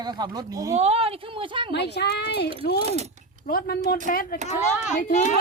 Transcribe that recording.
ก็ขับรถหนี โอ้โห นี่เครื่องมือช่าง ไม่ใช่ลุงรถมันหมดแบตไม่ถึง